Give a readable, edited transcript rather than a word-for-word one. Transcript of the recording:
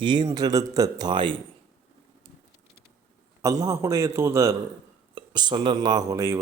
ஈன்றெடுத்த தாய். அல்லாஹுடைய தூதர் ஸல்லல்லாஹு அலைஹி.